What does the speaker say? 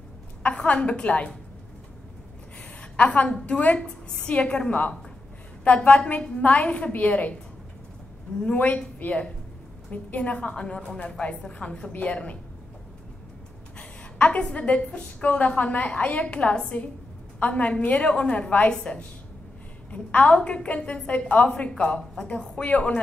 Ek gaan beklei. Ek gaan doodseker maak dat wat met my gebeur het, nooit weer met enige ander onderwyser gaan gebeur nie. Ek is vir dit verskuldig aan my eie klasie, aan my mede-onderwysers en elke kind in Suid-Afrika wat 'n goeie